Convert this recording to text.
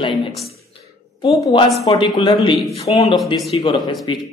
Climax. Pope was particularly fond of this figure of speech.